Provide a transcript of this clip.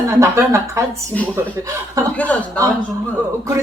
나라나 같이 뭘. 회사지 나가서 주는 거야.